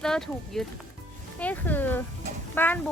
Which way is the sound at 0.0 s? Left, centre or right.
Centre.